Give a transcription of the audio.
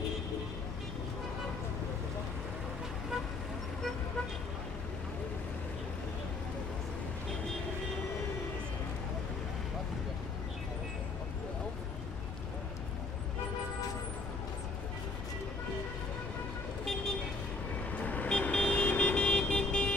(no speech)